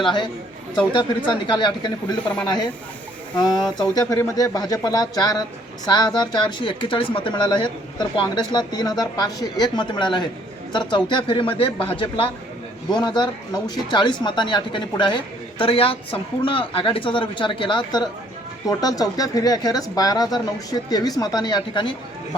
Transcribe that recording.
आहे. चौथ्या फेरीचा निकाल या ठिकाणी पुढील प्रमाण आहे. चौथ्या फेरीमध्ये भाजपला 6441 मतं मिळाले आहेत, तर काँग्रेसला 3501 मतं मिळाले आहेत. तर चौथ्या फेरीमध्ये भाजपला 2940 मतांनी या ठिकाणी पुढे आहे. तर या संपूर्ण आघाडीचा जर विचार केला तर टोटल चौथ्या फेरी अखेरीस 12,923 मतांनी या ठिकाणी.